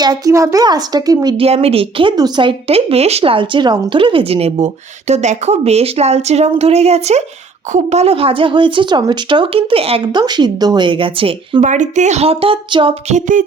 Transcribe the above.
একইভাবে আঁচটাকে মিডিয়ামে রেখে দু সাইডটাই বেশ লালচে রং ধরে ভেজে নেব। তো দেখো বেশ লালচে রং ধরে গেছে, খুব ভালো ভাজা হয়েছে, টমেটোটাও কিন্তু একদম সিদ্ধ হয়ে গেছে। বাড়িতে হঠাৎ চপ খেতে